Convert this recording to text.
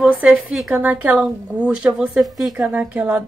Você fica naquela angústia, você fica naquela